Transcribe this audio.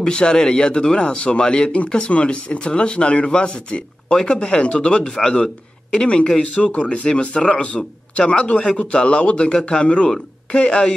Bishaareynaya dadweynaha Soomaaliyeed in Cosmos International University oo ay ka baxeen toddoba dufcadood in iminka ay soo kordhisay mastaro cusub. Jaamacaddu waxay ku taallaa waddanka Cameroon. KI.